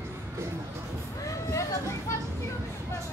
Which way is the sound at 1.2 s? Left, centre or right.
Left.